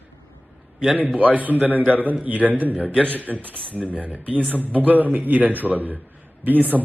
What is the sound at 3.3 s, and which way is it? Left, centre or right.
Speech, right.